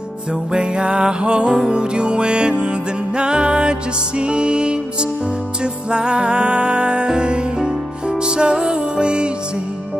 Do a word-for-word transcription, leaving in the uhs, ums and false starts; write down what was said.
The way I hold you when the night just seems to fly so easy.